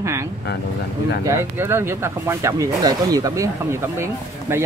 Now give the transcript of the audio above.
Hạn. À, đầu dàn cuối dàn. Cái đó chúng ta không quan trọng gì vấn đề có nhiều cảm biến hay không nhiều cảm biến. Bây